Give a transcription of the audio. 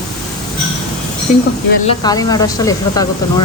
ತಿನ್ಕೊ. ಇವೆಲ್ಲ ಖಾಲಿ ಮಾಡೋಷ್ಟರಲ್ಲಿ ಎಷ್ಟೊತ್ತಾಗುತ್ತೋ ನೋಡೋಣ.